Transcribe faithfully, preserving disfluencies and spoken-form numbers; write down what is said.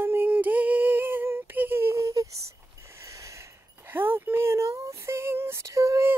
Coming day in peace. Help me in all things to.